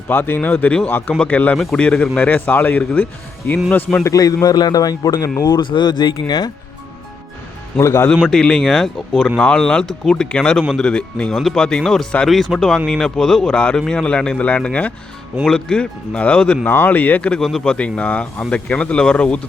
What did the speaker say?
பார்த்தீங்கன்னா தெரியும், அக்கம் பக்கம் எல்லாமே குடியிருக்கிற நிறைய சாலை இருக்குது. இன்வெஸ்ட்மெண்ட்டுக்குள்ள இது மாதிரி லேண்டை வாங்கி போடுங்க, 100% ஜெயிக்குங்க. உங்களுக்கு அது மட்டும் இல்லைங்க, ஒரு 4 நாளுக்கு கூட்டு கிணறும் வந்துடுது. நீங்கள் வந்து பார்த்தீங்கன்னா ஒரு சர்வீஸ் மட்டும் வாங்கினீங்கன்னா போதும், ஒரு அருமையான லேண்டு இந்த லேண்டுங்க. உங்களுக்கு அதாவது 4 ஏக்கருக்கு வந்து பார்த்தீங்கன்னா அந்த கிணத்துல வர்ற ஊற்று.